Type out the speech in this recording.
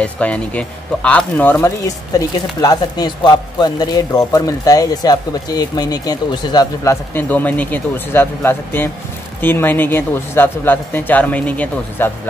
इसका, यानी कि तो आप नॉर्मली इस तरीके से पिला सकते हैं इसको। आपको अंदर ये ड्रॉपर मिलता है, जैसे आपके बच्चे 1 महीने के हैं तो उस हिसाब से पिला सकते हैं, 2 महीने के हैं तो उस हिसाब से पिला सकते हैं, 3 महीने के हैं तो उस हिसाब से पिला सकते हैं, 4 महीने के हैं तो उस हिसाब से पिला।